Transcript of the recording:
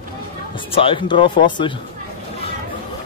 Das Zeichen drauf, was ich.